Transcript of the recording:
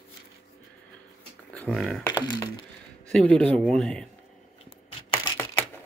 Kind of. See if we do this with one hand.